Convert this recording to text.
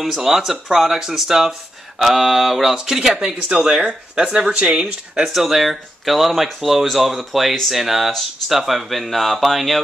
Lots of products and stuff. What else? Kitty Cat Bank is still there. That's never changed. That's still there. Got a lot of my clothes all over the place and stuff I've been buying out.